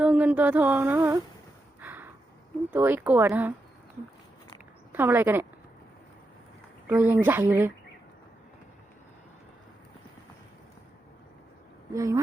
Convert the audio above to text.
ตัวเงินตัวทองนะคะ ตัวอีกัวนะคะ ทำอะไรกันเนี่ย ตัวยังใหญ่เลย ใหญ่มาก